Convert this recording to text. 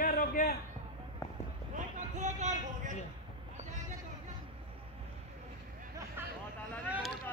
रुक गया।